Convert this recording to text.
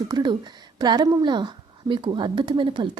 శుక్రుడు ప్రారంభంలో మీకు అద్భుతమైన ఫలితాలు.